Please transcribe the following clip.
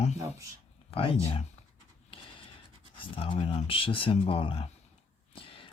Dobrze. Fajnie. Zostały nam trzy symbole.